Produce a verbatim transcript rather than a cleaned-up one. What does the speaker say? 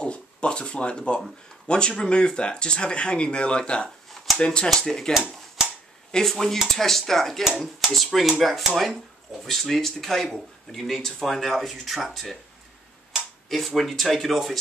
Butterfly at the bottom. Once you've removed that, just have it hanging there like that. Then test it again. If when you test that again, it's springing back fine, obviously it's the cable and you need to find out if you've trapped it. If when you take it off it's